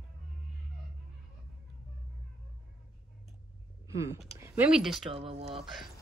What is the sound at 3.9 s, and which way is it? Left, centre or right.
Speech, centre.